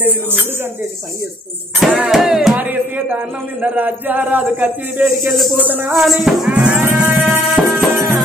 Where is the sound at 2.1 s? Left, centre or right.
Centre.